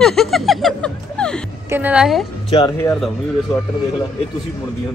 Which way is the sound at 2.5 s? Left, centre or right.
Centre.